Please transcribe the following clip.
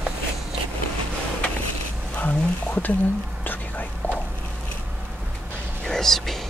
방 코드는 두 개가 있고 USB.